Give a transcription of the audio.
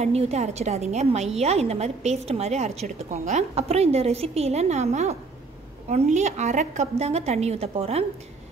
தண்ணி ஊற்றி அரைச்சிடாதீங்க. மையாக இந்த மாதிரி பேஸ்ட் மாதிரி அரைச்சி எடுத்துக்கோங்க. அப்புறம் இந்த ரெசிபியில் நாம் ஒன்லி அரை கப் தாங்க தண்ணி ஊற்ற போகிறேன்.